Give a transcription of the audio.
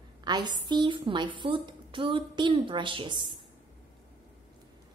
I sieve my food through thin brushes.